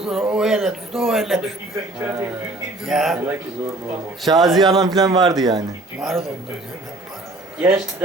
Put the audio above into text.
O ele düştü, o ele düştü. Ya Demek ki zor bulamamış. Şaziye alan falan vardı yani. Vardı ondan canım, hep vardı. Genç.